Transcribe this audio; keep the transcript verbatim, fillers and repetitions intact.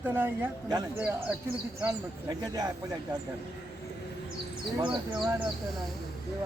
नाही घ्या. ॲक्च्युली ती छान भक्त. त्याच्या त्या पहिल्या. देव देव्हाऱ्यात नाही देवा.